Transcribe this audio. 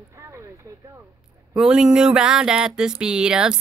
Rolling around at the speed of